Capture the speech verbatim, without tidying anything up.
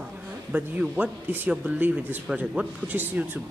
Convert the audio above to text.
But you, what is your belief in this project? What pushes you to